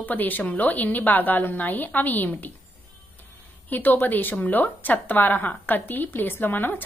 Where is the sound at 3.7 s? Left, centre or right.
Left.